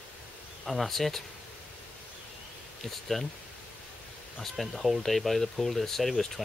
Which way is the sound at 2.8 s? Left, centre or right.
Centre.